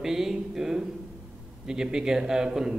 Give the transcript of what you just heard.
2គឺនិយាយពីគុណ។